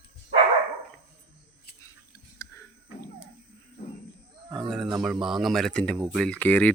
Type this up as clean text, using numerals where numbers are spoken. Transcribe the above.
അങ്ങനെ നമ്മൾ മാങ്ങ മരത്തിന്റെ മുകളിൽ കയറി.